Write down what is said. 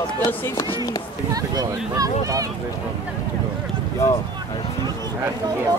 Yo, save cheese. To go. Yo.